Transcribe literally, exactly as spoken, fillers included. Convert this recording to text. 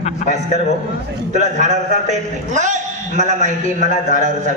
भास्कर भाऊ, तुला झाडावर चढता येत नाही? नाही. मला माहिती, मला झाडावर चढ.